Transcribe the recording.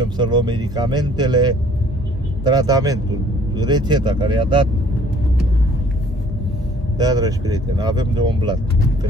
Să luăm medicamentele, tratamentul, rețeta care i-a dat. Da, dragi prieteni, avem de umblat.